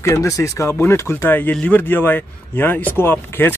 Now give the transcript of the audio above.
के अंदर से इसका बोनेट खुलता है। ये लीवर दिया हुआ है यहाँ, इसको आप खींच।